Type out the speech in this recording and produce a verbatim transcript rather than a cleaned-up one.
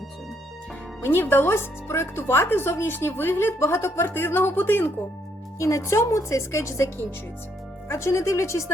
Мені вдалося спроєктувати зовнішній вигляд багатоквартирного будинку. І на цьому цей скетч закінчується. Адже, не дивлячись на